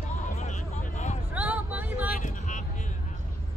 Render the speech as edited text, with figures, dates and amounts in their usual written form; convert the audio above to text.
然后帮一帮。